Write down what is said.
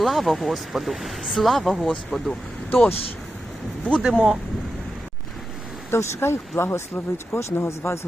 Слава Господу! Слава Господу! Тож, будемо. Тож хай благословить кожного з вас.